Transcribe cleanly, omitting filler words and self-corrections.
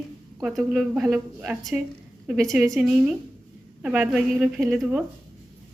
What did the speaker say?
কতগুলো ভালো আছে বেছে বেছে নিয়ে নিই, আর বাদ বাকিগুলো ফেলে দেবো।